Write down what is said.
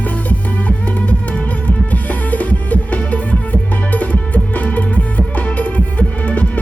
(no speech)